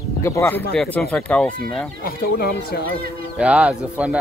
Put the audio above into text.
Gebracht, ja, zum Verkaufen. Ja. Ach, da unten haben sie ja auch. Ja, also von der